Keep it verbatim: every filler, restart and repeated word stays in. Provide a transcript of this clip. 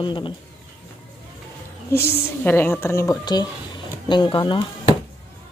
Teman-teman. Wis, garek ngeterne Mbok De ning kono.